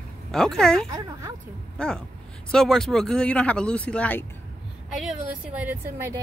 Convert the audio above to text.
Okay. I don't know how to. Oh. So it works real good. You don't have a Luci light? I do have a Luci light. It's in my